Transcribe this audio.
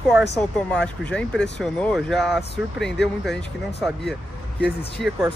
Corsa automático já impressionou, já surpreendeu muita gente que não sabia que existia Corsa.